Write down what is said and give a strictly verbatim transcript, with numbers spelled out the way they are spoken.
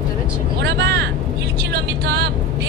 오라방 일 킬로미터.